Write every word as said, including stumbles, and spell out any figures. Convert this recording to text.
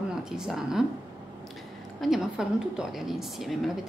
Una tisana. Andiamo a fare un tutorial insieme, me l'avete